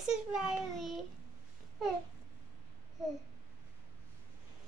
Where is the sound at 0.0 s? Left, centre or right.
Centre.